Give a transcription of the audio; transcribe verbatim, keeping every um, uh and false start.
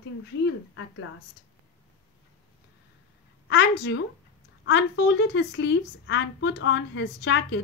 Real at last. Andrew unfolded his sleeves and put on his jacket.